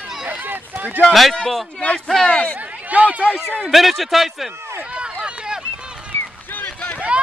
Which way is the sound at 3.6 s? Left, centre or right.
Centre.